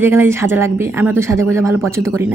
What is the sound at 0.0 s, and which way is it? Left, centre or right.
Speech, centre.